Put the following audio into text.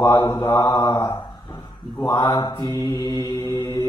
Vado da i guanti.